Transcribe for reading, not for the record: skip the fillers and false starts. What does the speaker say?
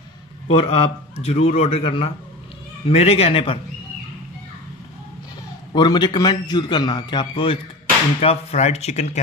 और आप ज़रूर ऑर्डर करना मेरे कहने पर, और मुझे कमेंट जरूर करना कि आपको इनका फ्राइड चिकन।